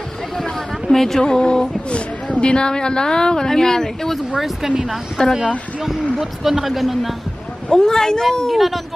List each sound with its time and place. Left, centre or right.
0.4 s a sound: centre
1.2 s speech: left
4.4 s speech: centre
5.2 s speech: left
5.8 s speech: centre
7.7 s speech: left
8.5 s speech: centre